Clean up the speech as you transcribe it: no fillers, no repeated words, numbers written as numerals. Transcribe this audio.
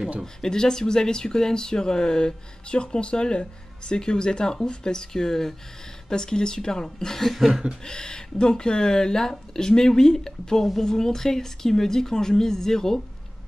Exactement. Mais déjà, si vous avez Suikoden sur console, c'est que vous êtes un ouf parce qu'il est super lent. Donc là, je mets oui pour vous montrer ce qu'il me dit quand je mise 0.